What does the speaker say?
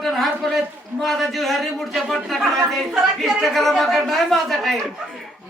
हरपले माझा जीव ह्या रिमोटच्या बटनाकडे आहे, इंस्टाग्रामाकडे नाही माझा काही.